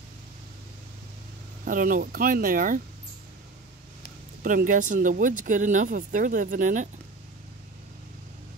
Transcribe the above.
I don't know what kind they are, but I'm guessing the wood's good enough if they're living in it.